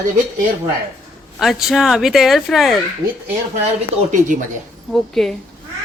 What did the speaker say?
With air fryer. अच्छा, with air fryer. With air fryer, with OTG मध्ये. Okay.